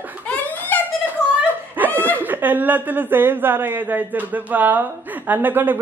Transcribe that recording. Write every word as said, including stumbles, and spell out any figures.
എല്ലാത്തിലും കോൾ. എല്ലാത്തിലും സെയിം സാധനം അയച്ചെടുത്ത്. പാവം എന്നെ കൊണ്ട്.